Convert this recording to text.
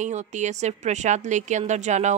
होती है, सिर्फ प्रसाद लेके अंदर जाना।